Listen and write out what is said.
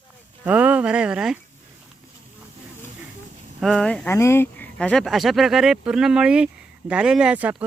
हो, बरं आहे, बरं आहे. होय, आणि अशा प्रकारे पूर्ण मळी झालेली आहे साफ.